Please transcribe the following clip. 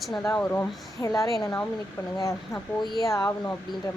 தான் வரும், எல்லாரும் என்னை நாமினேட் பண்ணுங்கள், நான் போயே ஆகணும் அப்படின்ற.